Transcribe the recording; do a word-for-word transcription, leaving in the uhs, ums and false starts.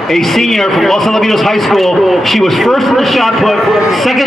A senior from Los Alamitos High School. She was first in the shot put, second.